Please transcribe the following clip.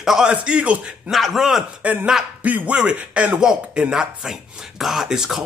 As eagles, not run and not be weary, and walk and not faint. God is calling.